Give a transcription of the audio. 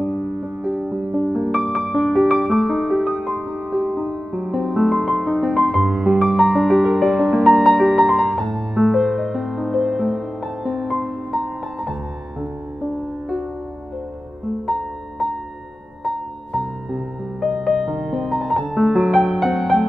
(no speech)